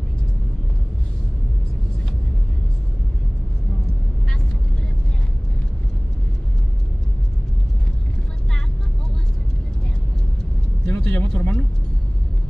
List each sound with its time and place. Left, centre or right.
10.9 s vehicle: left